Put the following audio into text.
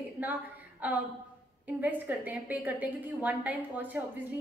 इतना इन्वेस्ट करते हैं, पे करते हैं, क्योंकि one time cost है ऑब्वियसली।